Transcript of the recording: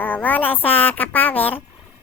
Mo na sa kapower.